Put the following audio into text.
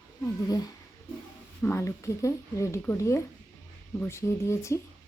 এদিকে মা লক্ষ্মীকে রেডি করিয়ে বসিয়ে দিয়েছি।